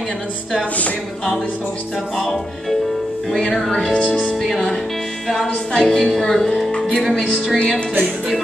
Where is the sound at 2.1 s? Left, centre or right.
Centre.